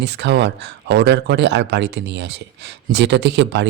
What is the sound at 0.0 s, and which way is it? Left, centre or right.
A man's voice, right.